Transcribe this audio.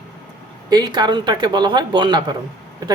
এই কারণটাকে বলা হয় বর্ণাপেরণ। এটা।